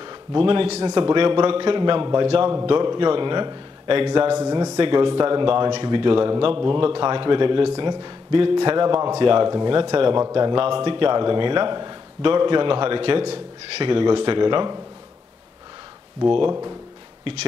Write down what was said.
Bunun için ise buraya bırakıyorum. Ben bacağın dört yönlü egzersizini size gösterdim daha önceki videolarımda. Bunu da takip edebilirsiniz. Bir terabant yardımıyla, terabant yani lastik yardımıyla dört yönlü hareket şu şekilde gösteriyorum. Bu içe.